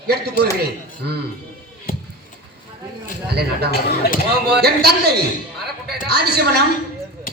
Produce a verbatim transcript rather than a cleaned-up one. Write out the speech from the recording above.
எடுத்துக் கூறுகிறேன். ம். என் தந்தை ஆதிசிவனும்.